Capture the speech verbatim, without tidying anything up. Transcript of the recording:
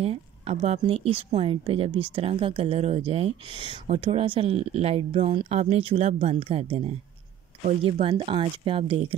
है। अब आपने इस पॉइंट पे जब इस तरह का कलर हो जाए और थोड़ा सा लाइट ब्राउन, आपने चूल्हा बंद कर देना है। और ये बंद आंच पे आप देख।